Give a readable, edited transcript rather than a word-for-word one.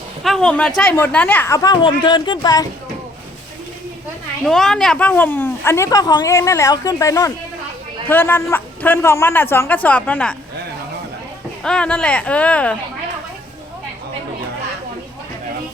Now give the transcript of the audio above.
ผ้าห่มนะใช่หมดนะเนี่ย เอาผ้าห่มเทินขึ้นไป หนูเนี่ยผ้าห่ม อันนี้ก็ของเองนั่นแหละ เอาขึ้นไปโน่น เทินอันเทินของมันอ่ะสองกระสอบนั่นน่ะ เออ นั่นแหละ เออ